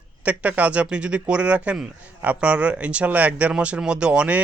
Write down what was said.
প্রত্যেকটা কাজ আপনি যদি করে রাখেন, আপনার ইনশাল্লাহ 1-1.5 মাসের মধ্যে অনেক।